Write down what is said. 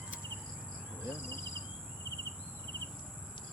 Ayan, no?